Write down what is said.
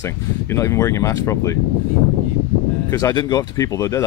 You're not even wearing your mask properly. Because I didn't go up to people though, did